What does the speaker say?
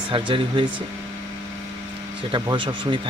Surgery হয়েছে, সেটা ভয় সবসময় থাকে।